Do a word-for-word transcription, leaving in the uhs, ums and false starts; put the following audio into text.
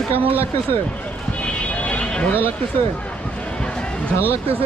কেমন লাগতেছে? মজা লাগতেছে? ঝাল লাগতেছে?